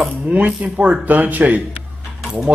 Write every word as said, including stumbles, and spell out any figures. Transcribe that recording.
Muito importante aí. Vou